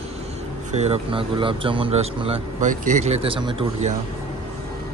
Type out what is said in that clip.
फिर अपना गुलाब जामुन, रसमलाई। भाई केक लेते समय टूट गया।